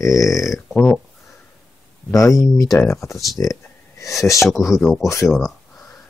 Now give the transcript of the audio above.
このラインみたいな形で接触不良を起こすような。